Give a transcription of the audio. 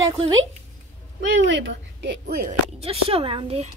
Wait, wait, wait, just show around there.